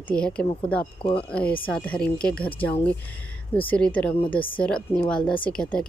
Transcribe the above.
है कि मैं ख़ुद आपको साथ हरीम के घर जाऊंगी। दूसरी तरफ मुदस्सर अपनी वालदा से कहता है।